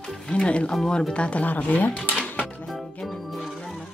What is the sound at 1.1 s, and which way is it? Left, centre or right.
Speech, left.